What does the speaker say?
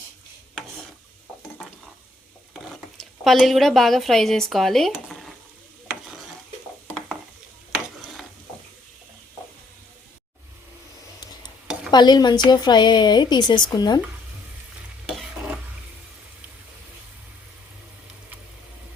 పల్లీలు కూడా బాగా ఫ్రై చేసుకోవాలి. పల్లీలు మంచిగా ఫ్రై అయ్యాయి, తీసేసుకుందాం.